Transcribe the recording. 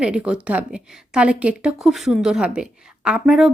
Ready করতে হবে, তাহলে কেকটা খুব সুন্দর হবে। আপনারাও।